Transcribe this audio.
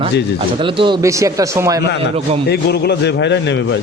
জি জি। আচ্ছা, তাহলে তো বেশি একটা সময় মানে এরকম এই গরুগুলো যে ভাইরাই নেবে ভাই।